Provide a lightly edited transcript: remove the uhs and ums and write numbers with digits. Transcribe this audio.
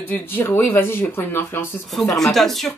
dire oui, vas-y, je vais prendre une influenceuse pour faire Faut que tu ma pub. t'assures.